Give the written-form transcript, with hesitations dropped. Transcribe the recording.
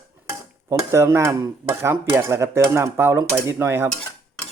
ผมเติมน้ำมะขามเปียกแล้วก็เติมน้ำเปล่าลงไปนิดหน่อยครับ